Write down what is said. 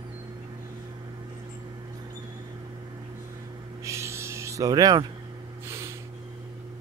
Shh, slow down.